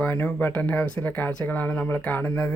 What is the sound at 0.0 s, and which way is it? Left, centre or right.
Speech, left.